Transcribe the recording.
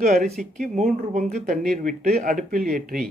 அரிசிக்கு 3 பங்கு தண்ணீர் விட்டு அடுப்பில் ஏற்றி.